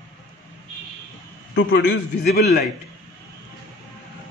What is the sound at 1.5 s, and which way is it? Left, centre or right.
Speech, left.